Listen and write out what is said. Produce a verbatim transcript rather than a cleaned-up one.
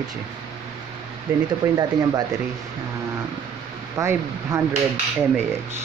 Eh. Then ito po yung dati niyang battery, uh, five hundred milliamp hour.